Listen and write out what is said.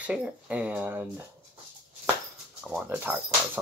Here, and I want to talk about